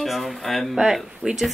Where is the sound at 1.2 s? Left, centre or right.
Left.